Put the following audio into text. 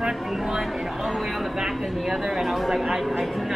Front in one and all the way on the back in the other, and I was like, I do not.